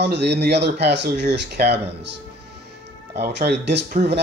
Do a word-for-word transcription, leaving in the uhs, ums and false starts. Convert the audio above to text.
In the other passengers' cabins. I will try to disprove an